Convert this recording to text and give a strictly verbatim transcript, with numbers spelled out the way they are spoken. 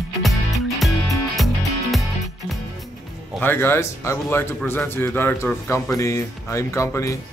Hi guys, I would like to present you director of company, A I M Company.